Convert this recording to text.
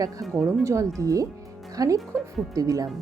রাখা গরম জল দিয়ে খানিকক্ষণ ফুটতে দিলাম।